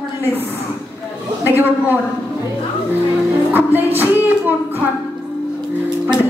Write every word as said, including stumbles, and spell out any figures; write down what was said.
List lagi bon kum lei chi bon khon.